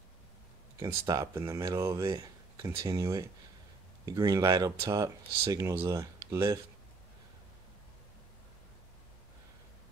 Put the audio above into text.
You can stop in the middle of it, continue it. The green light up top signals a lift.